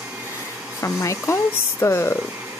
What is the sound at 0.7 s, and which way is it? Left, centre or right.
Speech, left.